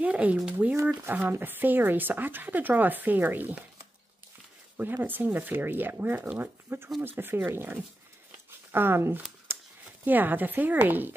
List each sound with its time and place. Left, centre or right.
0.0 s speech: centre
1.0 s speech: right
4.7 s speech: right
9.5 s a sound: right
10.0 s speech: right